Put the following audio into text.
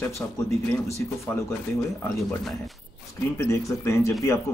Steps आपको दिख रहे हैं उसी को फॉलो करते हुए आगे बढ़ना है। स्क्रीन पे देख सकते हैं, जब भी आपको